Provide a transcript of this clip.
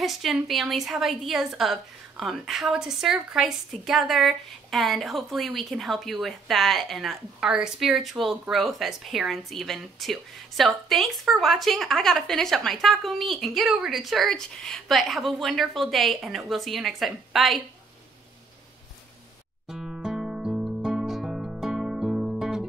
Christian families have ideas of how to serve Christ together, and hopefully we can help you with that and our spiritual growth as parents even too. So thanks for watching. I gotta finish up my taco meat and get over to church, but have a wonderful day, and we'll see you next time. Bye.